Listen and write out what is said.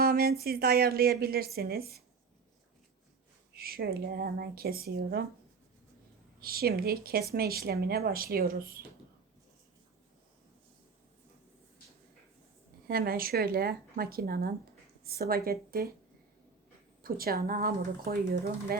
Tamamen siz de ayarlayabilirsiniz. Şöyle hemen kesiyorum. Şimdi kesme işlemine başlıyoruz. Hemen şöyle makinenin spagetti bıçağına hamuru koyuyorum ve